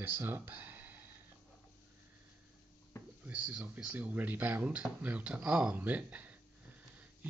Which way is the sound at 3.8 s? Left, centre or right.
Right.